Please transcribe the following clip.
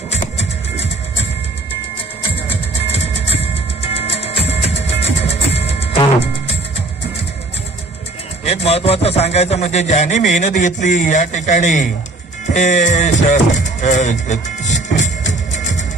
एक महत्वाचं सांगायचं म्हणजे ज्यांनी मेहनत घेतली या ठिकाणी ते.